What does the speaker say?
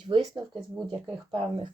Висновки з будь-яких певних.